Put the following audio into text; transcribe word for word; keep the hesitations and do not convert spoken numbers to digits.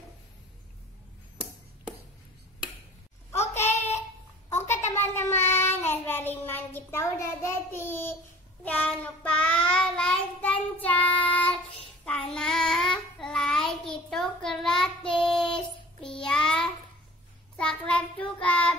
Oke, oke teman-teman, eksperimen kita udah jadi. Jangan lupa like dan share, karena like itu gratis. Biar subscribe juga.